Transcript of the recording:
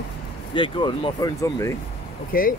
Yeah, go on, my phone's on me. Okay.